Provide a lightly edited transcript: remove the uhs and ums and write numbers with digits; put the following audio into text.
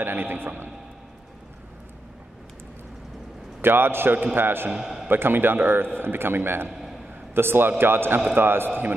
Anything from him. God showed compassion by coming down to earth and becoming man. This allowed God to empathize with the human